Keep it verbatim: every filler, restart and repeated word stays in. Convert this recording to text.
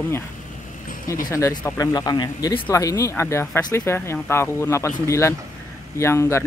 Ini desain dari stop lamp belakangnya. Jadi setelah ini ada facelift ya yang tahun delapan sembilan yang garnish.